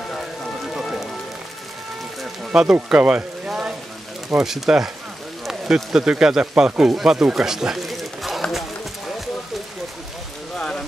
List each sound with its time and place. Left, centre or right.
0.7 s music: centre
2.5 s speech: centre
3.4 s frying: centre
4.4 s speech: centre
5.4 s a sound: centre
5.9 s speech: centre